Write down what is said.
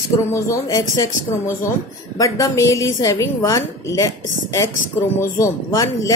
Chromosome, XX chromosome, but the male is having one less X chromosome, one less.